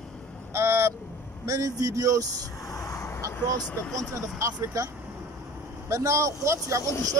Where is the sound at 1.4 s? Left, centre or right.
Right.